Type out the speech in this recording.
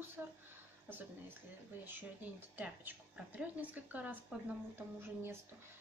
Мусор, особенно если вы еще оденете тряпочку, протрете несколько раз по одному тому же месту.